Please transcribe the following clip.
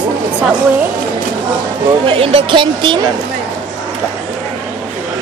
Subway. We're in the canteen.